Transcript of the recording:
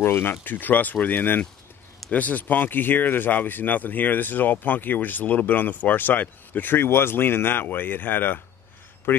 Really not too trustworthy. And then this is punky here. There's obviously nothing here. This is all punky here, with just a little bit on the far side. The tree was leaning that way. It had a pretty